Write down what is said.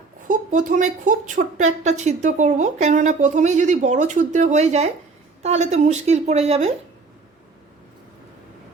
খুব প্রথমে খুব ছোট্ট একটা ছিদ্র করব, কেননা প্রথমেই যদি বড় ছিদ্র হয়ে যায় তাহলে তো মুশকিল পড়ে যাবে।